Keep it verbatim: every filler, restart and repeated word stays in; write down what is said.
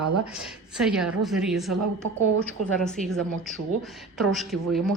Це я розрізала упаковочку, зараз їх замочу, трошки вимочу.